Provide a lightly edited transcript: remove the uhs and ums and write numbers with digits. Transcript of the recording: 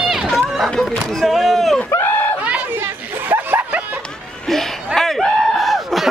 No. Hey.